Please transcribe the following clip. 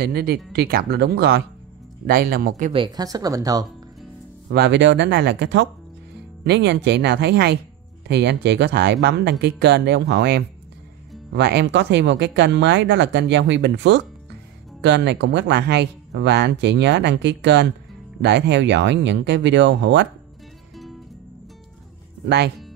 Thì nó đi truy cập là đúng rồi. Đây là một cái việc hết sức là bình thường. Và video đến đây là kết thúc. Nếu như anh chị nào thấy hay thì anh chị có thể bấm đăng ký kênh để ủng hộ em. Và em có thêm một cái kênh mới, đó là kênh Gia Huy Bình Phước. Kênh này cũng rất là hay và anh chị nhớ đăng ký kênh để theo dõi những cái video hữu ích. Đây.